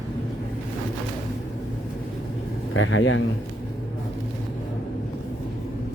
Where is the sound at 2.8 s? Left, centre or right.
Left.